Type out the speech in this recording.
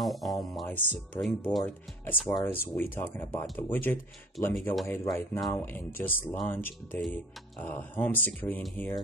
On my SpringBoard, as far as we talking about the widget, let me go ahead right now and just launch the home screen here.